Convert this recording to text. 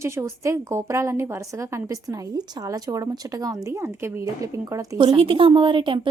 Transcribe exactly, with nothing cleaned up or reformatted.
చూస్తే గోపురాలన్నీ వరుసగా కనిపిస్తున్నాయి. చాలా చూడముచ్చటగా ఉంది. అందుకే వీడియో క్లిప్పింగ్ కూడా. పురుహూతిక అమ్మవారి టెంపుల్.